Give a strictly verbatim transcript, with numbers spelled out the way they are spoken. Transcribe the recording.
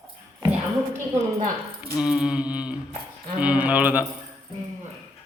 அமுக்கிக்கணும் தான். ம் ம், ம் அவ்வளோதான். ஆமாம்.